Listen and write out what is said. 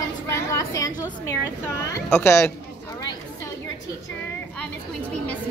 Run Los Angeles Marathon. Okay. All right, so your teacher is going to be Miss